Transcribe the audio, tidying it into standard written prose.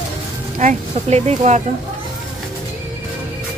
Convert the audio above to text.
Ay, sukli di ko ato.